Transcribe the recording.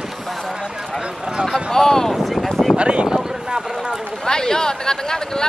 Apa? Asik, asik. Mari. Kau pernah, pernah. Ayo, tengah-tengah tenggelam.